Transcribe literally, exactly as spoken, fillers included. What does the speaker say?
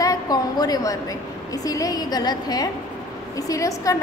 है? Congo river में, इसीलिए ये गलत है, इसीलिए उसका।